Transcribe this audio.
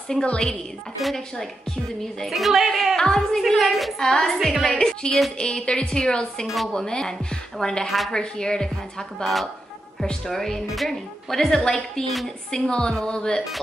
Single ladies. I feel like I should like cue the music. Single ladies! I'm single ladies. I'm single ladies. She is a 32-year-old single woman, and I wanted to have her here to kind of talk about her story and her journey. What is it like being single and a little bit